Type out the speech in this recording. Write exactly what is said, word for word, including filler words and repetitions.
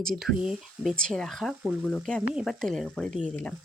যে ধুয়ে বেছে রাখা কুলগুলোকে আমি এবার তেলের উপরে দিয়ে দিলাম।